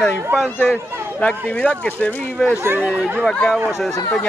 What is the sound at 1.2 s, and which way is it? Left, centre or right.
Speech, left.